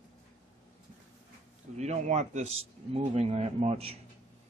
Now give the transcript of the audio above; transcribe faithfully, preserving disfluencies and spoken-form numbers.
Because we don't want this moving that much.